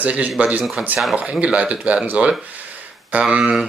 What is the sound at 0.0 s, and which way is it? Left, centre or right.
Speech, right.